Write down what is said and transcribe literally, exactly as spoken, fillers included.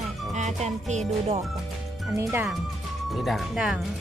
อาจารย์พีดูดอกก่อนอันนี้ด่าง นี่ด่าง ด่าง